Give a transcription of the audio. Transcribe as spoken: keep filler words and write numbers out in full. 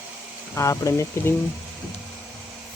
આ આપણે મેકી દઈએ.